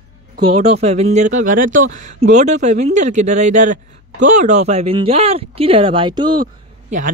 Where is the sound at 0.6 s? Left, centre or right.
Right.